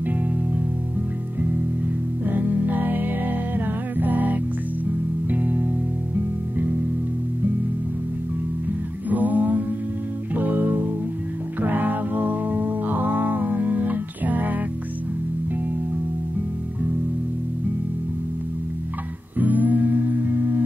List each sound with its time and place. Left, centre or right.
0.0 s music: right
2.2 s music: right
9.1 s music: right
19.3 s humming: right